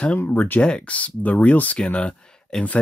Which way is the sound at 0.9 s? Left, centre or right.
Left.